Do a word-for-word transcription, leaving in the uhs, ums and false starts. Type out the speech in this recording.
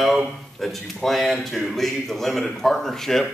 Know that you plan to leave the limited partnership.